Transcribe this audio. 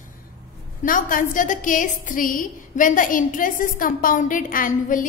Now consider the case 3, when the interest is compounded annually.